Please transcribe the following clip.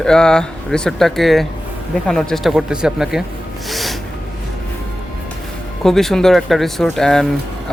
রিসোর্টটাকে দেখানোর চেষ্টা করতেছি আপনাকে। খুবই সুন্দর একটা রিসোর্ট অ্যান্ড।